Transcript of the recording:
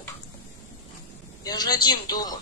Я же один дома.